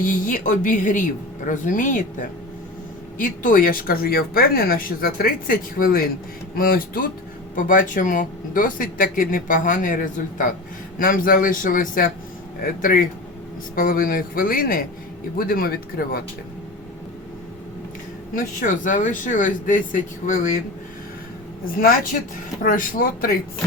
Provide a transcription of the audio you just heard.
Її обігрів, розумієте? І то, я ж кажу, я впевнена, що за 30 хвилин ми ось тут побачимо досить таки непоганий результат. Нам залишилося 3,5 хвилини, і будемо відкривати. Ну що, залишилось 10 хвилин. Значить, пройшло 30.